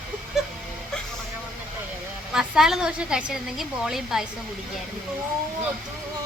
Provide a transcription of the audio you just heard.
മസാല ദോശ കഴിച്ചിരുന്നെങ്കിൽ ബോളിയും പായസവും കുടിക്കായിരുന്നു.